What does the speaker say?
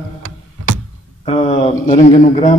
рентгенограма.